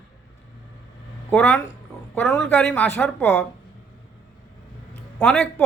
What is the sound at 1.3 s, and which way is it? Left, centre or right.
A man's voice, centre.